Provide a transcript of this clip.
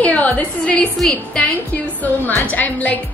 Here, this is really sweet. Thank you so much. I'm like